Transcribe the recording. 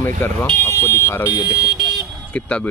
मैं कर रहा हूँ, आपको दिखा रहा हूँ। ये देखो कितना भीड़।